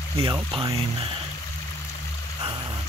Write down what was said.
The Alpine.